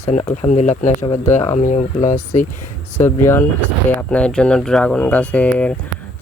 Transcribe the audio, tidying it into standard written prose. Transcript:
আলহামদুলিল্লাহ, আপনার সবার দোয়া আমিও ভালো আছি। সো এভরিওয়ান, আজকে আপনাদের জন্য ড্রাগন গাছের